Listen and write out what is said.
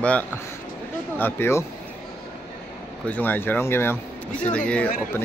ꯂꯥꯛꯄꯤꯌꯨ꯫ ꯑꯩꯈꯣꯏꯁꯨ ꯉꯥꯏꯖꯔꯝꯒꯦ ꯃꯌꯥꯝ꯫ ꯉꯁꯤꯗꯒꯤ ꯑꯣꯄꯅꯤꯡ꯫